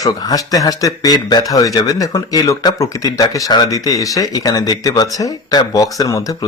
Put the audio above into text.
হাসতে হাসতে পেট ব্যথা হয়ে যাবে। দেখুন, এই লোকটা প্রকৃতির ডাকে সাড়া দিতে এসে এখানে দেখতে পাচ্ছে একটা বক্সের মধ্যে।